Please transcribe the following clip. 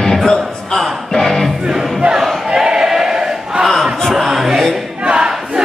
'Cause I'm trying.